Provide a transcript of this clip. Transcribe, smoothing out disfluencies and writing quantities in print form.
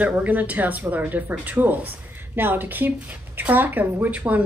That we're going to test with our different tools. Now, to keep track of which one